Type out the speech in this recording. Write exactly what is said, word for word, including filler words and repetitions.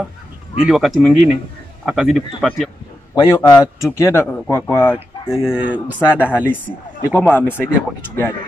Ili wakati mwingine akazidi kutupatia. Kwa hiyo uh, tukienda kwa, kwa e, msaada halisi ni kwamba amesaidia kwa kitu gani?